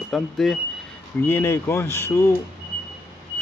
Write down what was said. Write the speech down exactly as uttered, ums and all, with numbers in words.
Importante, viene con su